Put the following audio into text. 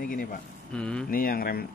Ini gini Pak. Ini yang rem.